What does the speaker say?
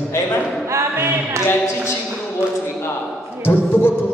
Amen. Amen. We are teaching you what we are. Tuko.